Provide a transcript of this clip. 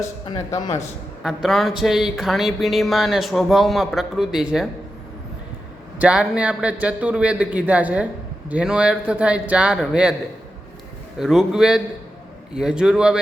અને તમસ આ ત્રણ છે એ ખાણીપીણીમાં અને સ્વભાવમાં પ્રકૃતિ છે. ચારને આપણે ચતુર્વેદ કીધા છે, જેનો અર્થ થાય ચાર વેદ: ઋગ્વેદ, યજુર્વેદ.